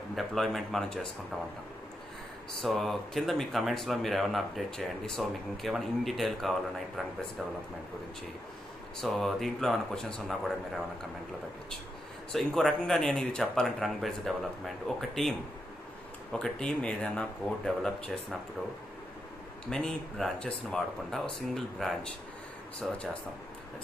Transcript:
Deployment మనం చేసుకుంటూ ఉంటాం. సో కింద మీ కమెంట్స్లో మీరు ఏమైనా అప్డేట్ చేయండి. సో మీకు ఇంకేమైనా ఇన్ డీటెయిల్ కావాలన్నా ఈ trunk based development గురించి, సో దీంట్లో ఏమైనా క్వశ్చన్స్ ఉన్నా కూడా మీరు ఏమైనా కమెంట్లో పెట్టచ్చు. సో ఇంకో రకంగా నేను ఇది చెప్పాలంటే trunk based development, ఒక టీం ఏదైనా కోడ్ డెవలప్ చేసినప్పుడు మెనీ బ్రాంచెస్ని వాడకుండా ఒక single branch so చేస్తాం.